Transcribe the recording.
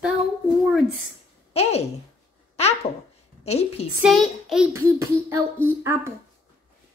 Spell words. A. Apple. A P P. Say A-P-P-L-E, apple.